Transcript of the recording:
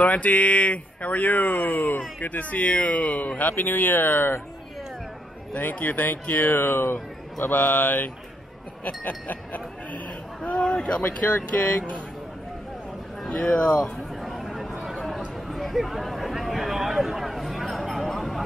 Hello, Auntie. How are you? Good to see you. Happy New Year. Thank you, thank you. Bye-bye. I got my carrot cake. Yeah.